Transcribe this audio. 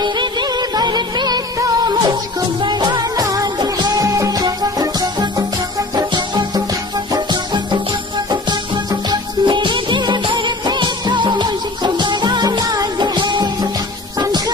मेरे दिल भर पे तो मुझको बड़ा नाज है, मेरे दिल भर पे तो मुझको बड़ा नाज है। पंख।